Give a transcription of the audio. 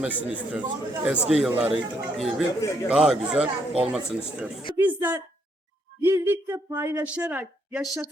İstiyoruz. Eski yılları gibi daha güzel olmasını istiyoruz. Bizler birlikte paylaşarak, yaşatarak.